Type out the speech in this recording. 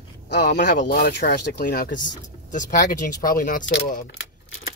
Oh, I'm gonna have a lot of trash to clean out because this packaging's probably not so.